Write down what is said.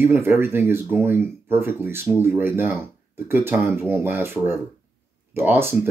Even if everything is going perfectly smoothly right now, the good times won't last forever. The awesome